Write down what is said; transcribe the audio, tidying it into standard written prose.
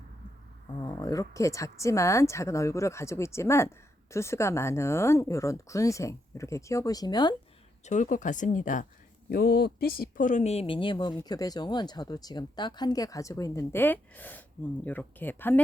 이렇게 작지만 작은 얼굴을 가지고 있지만 두수가 많은 이런 군생 이렇게 키워보시면 좋을 것 같습니다. 요 피시포르미 미니멈 교배종은 저도 지금 딱 한 개 가지고 있는데 이렇게 판매.